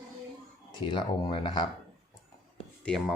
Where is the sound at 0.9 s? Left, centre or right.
Left.